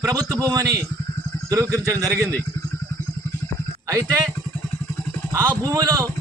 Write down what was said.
ప్రభుత్వ భూమిని ధృవీకరించడం జరిగింది. అయితే ఆ భూమిలో